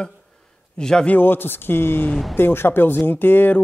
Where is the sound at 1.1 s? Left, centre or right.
Left.